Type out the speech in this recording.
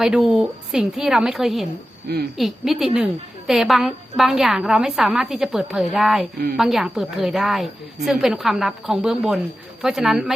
ไปดูสิ่งที่เราไม่เคยเห็น อีกมิติหนึ่ง แต่บางอย่างเราไม่สามารถที่จะเปิดเผยได้ บางอย่างเปิดเผยได้ ซึ่งเป็นความลับของเบื้องบน เพราะฉะนั้นไม่